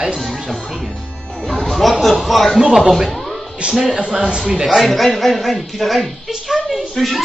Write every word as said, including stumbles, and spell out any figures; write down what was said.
Alter, die mich am Failen. What the fuck? Nova-Bombe. Schnell auf einen anderen Screen wechseln. Rein, rein, rein, rein. Geh da rein. Ich kann nicht. Durch die